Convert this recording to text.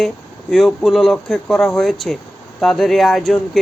এ উপলক্ষে করা হয়েছে। তাদের এই আয়োজনকে।